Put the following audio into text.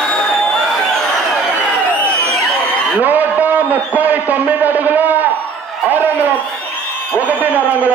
139 అడుగుల 6 అంగుళం, 1.5 అంగుళం.